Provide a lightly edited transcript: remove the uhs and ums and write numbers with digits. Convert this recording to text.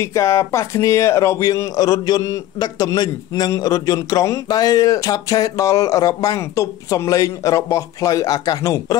ការប៉ះគ្នារវាងរថយន្តដឹកទំនិញនិងរថយន្តក្រុងដែលឆាបឆេះដល់របាំងទប់សំឡេងរបស់ផ្លូវអាកាសនោះ។